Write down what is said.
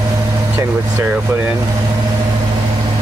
Kenwood stereo put in.